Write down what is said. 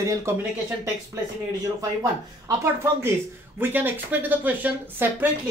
Serial communication takes place in 8051. Apart from this, we can expect the question separately.